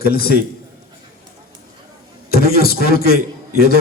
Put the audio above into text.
కలిసి తిరిగి స్కూల్కి ఏదో.